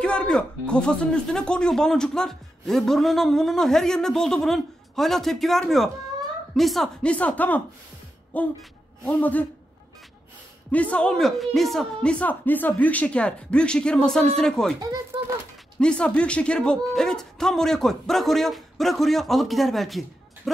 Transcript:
Vermiyor. Kafasının üstüne konuyor baloncuklar. Burnuna burnuna her yerine doldu bunun. Hala tepki vermiyor. Nisa, Nisa tamam. Olmadı. Nisa olmuyor. Nisa, Nisa, Nisa büyük şeker. Büyük şekeri masanın üstüne koy. Evet baba. Nisa büyük şekeri bu. Evet tam oraya koy. Bırak oraya. Bırak oraya alıp gider belki.